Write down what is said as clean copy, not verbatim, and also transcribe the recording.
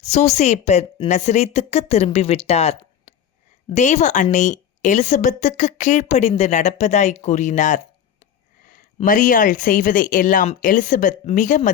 சூசையப்பர் நசரேத்துக்கு திரும்பிவிட்டார். தேவ அன்னை எலிசபெத்துக்கு கீழ்ப்படிந்து நடப்பதாய் கூறினார். மரியாள் செய்வதை எல்லாம் எலிசபெத் மிக